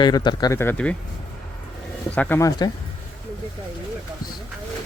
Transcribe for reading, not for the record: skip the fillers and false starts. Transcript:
ಇರೋ ತರಕಾರಿ ತಗೋತೀವಿ. ಸಾಕಮ್ಮ ಅಷ್ಟೇ.